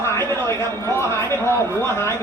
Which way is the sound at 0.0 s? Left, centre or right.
Left.